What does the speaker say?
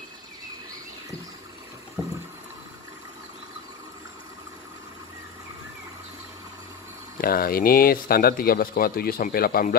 Nah, ini standar 13,7 sampai 18.